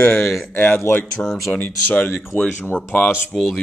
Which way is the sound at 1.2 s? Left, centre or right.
Centre.